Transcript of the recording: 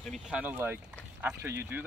Maybe kind of like after you do